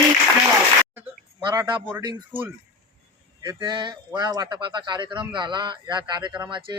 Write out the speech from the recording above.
Maratha boarding school येथे वह्या वाटपाचा कार्यक्रम झाला. या कार्यक्रमाचे.